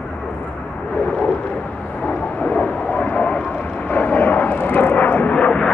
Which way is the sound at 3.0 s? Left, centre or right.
Left.